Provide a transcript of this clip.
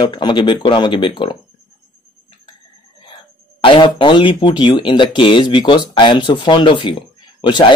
Out, আমাকে বের করো, আমাকে বের করো। I have only put you in the cage because I am so fond of you. বলছে, I